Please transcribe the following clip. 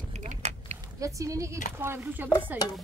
یه چینی این پاره بدوش بسریو.